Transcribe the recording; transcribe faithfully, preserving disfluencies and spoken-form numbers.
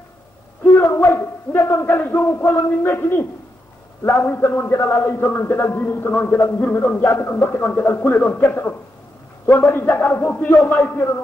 Kiiron wayde nden ɗon galle jomum kollon min metti ni. Laamu itta noon gueɗal Allah, itta noon gueɗal diine, itta noon gueɗal jurmi ɗon, jaabi ɗon, dokke ɗon gueɗal, kuule ɗon, kerse ɗon. So on mbaɗi jaggaɗo fof fiyo maayi fiyo ɗon.